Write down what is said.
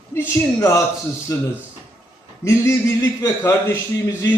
Niçin rahatsızsınız? Milli birlik ve kardeşliğimizin